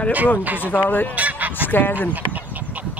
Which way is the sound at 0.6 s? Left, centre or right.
Left.